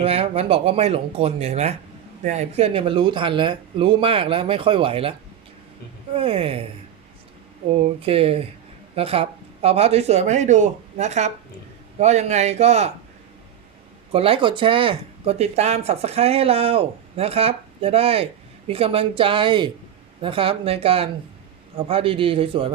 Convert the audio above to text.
ไหมมันบอกว่าไม่หลงกลเนี่ยเห็นไหมเนี่ยไอ้เพื่อนเนี่ยมันรู้ทันแล้ว รู้มากแล้วไม่ค่อยไหวแล้ว เอ้ย โอเค นะครับ เอาพระสวยๆมาให้ดูนะครับ ก็ยังไงก็ กดไลค์กดแชร์ กดติดตาม Subscribe ให้เรานะครับ จะได้มีกำลังใจ นะครับ ในการเอาพระดีๆสวยๆ